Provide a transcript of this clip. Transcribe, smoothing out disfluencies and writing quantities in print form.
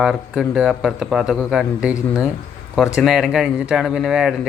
പാർക്കുണ്ട് അപ്പുറത്തെ. അപ്പോൾ അതൊക്കെ കണ്ടിരുന്ന് കുറച്ച് നേരം കഴിഞ്ഞിട്ടാണ് പിന്നെ വേടന്റെ.